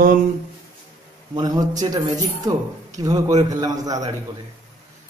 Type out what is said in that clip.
মনে হচ্ছে এটা ম্যাজিক, তো কিভাবে করে ফেললাম এত তাড়াতাড়ি করে।